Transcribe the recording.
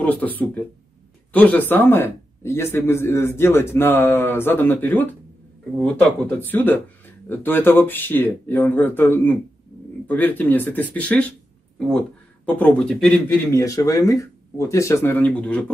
Просто супер. То же самое, если мы сделать задом наперед, как бы вот так вот отсюда, то это вообще, я вам говорю, это, ну, поверьте мне, если ты спешишь, вот, попробуйте, перемешиваем их. Вот, я сейчас, наверное, не буду уже.